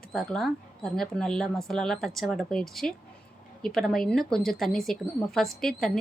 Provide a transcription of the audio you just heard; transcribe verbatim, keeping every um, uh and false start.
பார்க்கலாம். பாருங்கள், இப்போ நல்லா மசாலாலாம் பச்சை வாடை போயிடுச்சு. இப்போ நம்ம இன்னும் கொஞ்சம் தண்ணி சேர்க்கணும். நம்ம ஃபஸ்ட்டே தண்ணி.